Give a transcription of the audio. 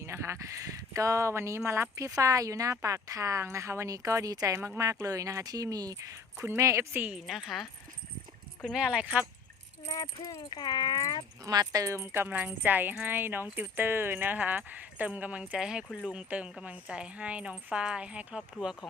นะคะ ก็วันนี้มารับพี่ฝ้ายอยู่หน้าปากทางนะคะ วันนี้ก็ดีใจมากๆเลยนะคะ ที่มีคุณแม่ FC นะคะ คุณแม่อะไรครับ แม่พึ่งครับ มาเติมกำลังใจให้น้องติวเตอร์นะคะ เติมกำลังใจให้คุณลุง เติมกำลังใจให้น้องฝ้ายให้ครอบครัวของ